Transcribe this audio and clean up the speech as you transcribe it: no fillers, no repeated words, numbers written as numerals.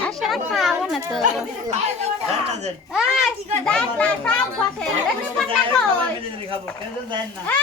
আসলে খাবো না তো। এই, দেখ না, সব বসে। খাবো।